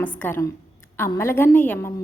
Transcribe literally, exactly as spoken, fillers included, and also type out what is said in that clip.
నమస్కారం. అమ్మలగన్న యమ్మ.